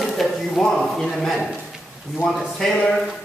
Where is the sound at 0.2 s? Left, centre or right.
Centre.